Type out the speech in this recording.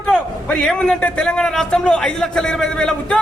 మరి ఏముందంటే తెలంగాణ రాష్ట్రంలో 5,25,000 ఉద్యోగాలు.